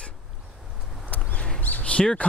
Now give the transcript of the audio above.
Here